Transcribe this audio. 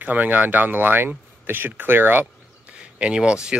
Coming on down the line, this should clear up and you won't see